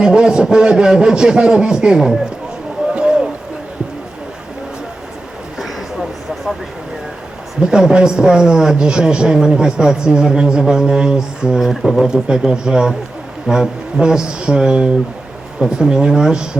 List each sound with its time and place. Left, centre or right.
0.0 s a man's voice: centre
2.9 s run: centre
5.5 s a sound: centre
7.6 s a man's voice: centre
11.6 s speech: centre
12.0 s a man's voice: centre